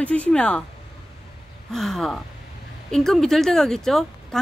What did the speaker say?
주시면 인건비 덜 들어가겠죠?